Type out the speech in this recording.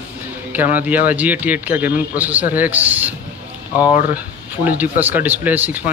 Camera दिया हुआ है, G88 का गेमिंग प्रोसेसर है और full HD plus का डिस्प्ले है, 6.